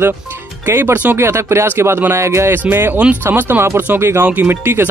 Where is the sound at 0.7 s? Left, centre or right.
Right.